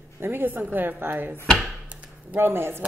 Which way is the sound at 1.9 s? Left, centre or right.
Right.